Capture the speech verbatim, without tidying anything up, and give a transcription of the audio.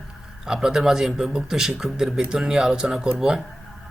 আপনাদের মাঝে এমপিওভুক্ত শিক্ষকদের বেতন নিয়ে আলোচনা করব।